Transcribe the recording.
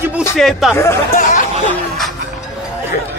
De buceta.